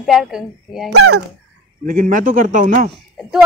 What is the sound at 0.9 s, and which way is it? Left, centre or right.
Speech, right.